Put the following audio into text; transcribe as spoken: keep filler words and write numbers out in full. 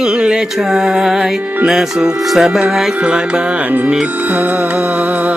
และชายน่าสุขสบายคลายบ้านนิพพา